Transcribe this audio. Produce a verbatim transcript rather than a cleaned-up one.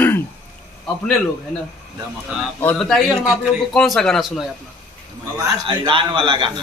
अपने लोग है ना। और बताइए हम आप लोगों को कौन सा गाना सुनाए अपना? ईरान वाला गाना।